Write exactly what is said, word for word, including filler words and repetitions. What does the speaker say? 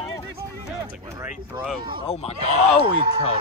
That's a great throw. Oh, my God. Oh, he caught